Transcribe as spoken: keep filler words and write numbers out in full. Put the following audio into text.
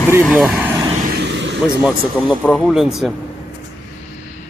Потрібно. Ми з Максиком на прогулянці.